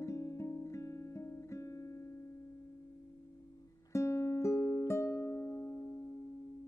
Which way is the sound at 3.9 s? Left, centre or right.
Left.